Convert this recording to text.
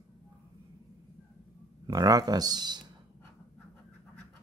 Maracas.